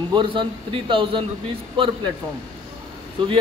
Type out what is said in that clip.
Reimburse on ₹3,000 per platform. So we.